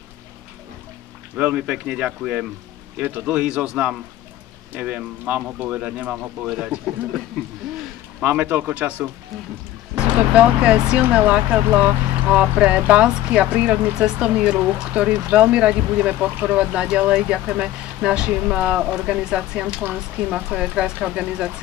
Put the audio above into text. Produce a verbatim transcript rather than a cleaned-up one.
Veľmi pekne ďakujem. Je to dlhý zoznam. Neviem, mám ho povedať, nemám ho povedať. Máme toľko času? Sú to veľké, silné lákadlá pre banský a prírodný cestovný ruch, ktorý veľmi radi budeme podporovať naďalej. Ďakujeme našim organizáciám členským, ako je Krajská organizácia.